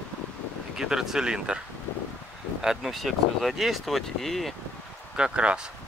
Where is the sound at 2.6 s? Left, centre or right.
Centre.